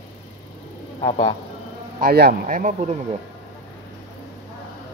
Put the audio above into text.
Apa? Ayam, ayam apa burung itu?